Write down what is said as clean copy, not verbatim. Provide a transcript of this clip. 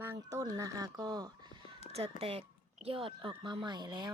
บางต้นนะคะก็ จะแตกยอดออกมาใหม่แล้ว